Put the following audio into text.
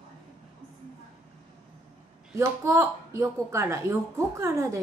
横から、横からだ。